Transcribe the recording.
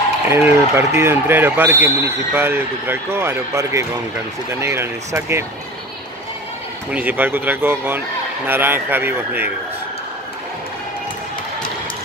El partido entre Aeroparque Municipal Cutral Có, Aeroparque con camiseta negra en el saque, Municipal Cutral Có con naranja, vivos negros.